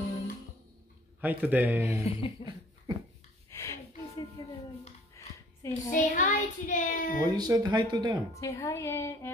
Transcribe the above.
Hi to them. Say hi. Say hi to them. Well, you said hi to them. Say hi, eh.